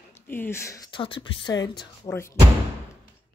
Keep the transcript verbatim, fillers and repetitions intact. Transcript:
Is thirty percent right now.